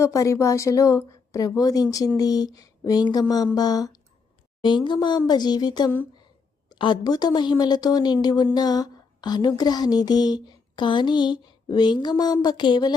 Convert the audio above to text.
పరిభాషలో ప్రబోధించింది వేంగమాంబ. వేంగమాంబ జీవితం అద్భుత మహిమలతో నిండి ఉన్న అనుగ్రహ నిధి. కానీ వేంగమాంబ కేవలం